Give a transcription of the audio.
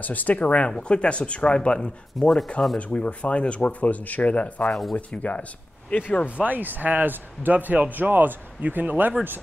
So stick around, we'll click that subscribe button. More to come as we refine those workflows and share that file with you guys. If your vise has dovetailed jaws, you can leverage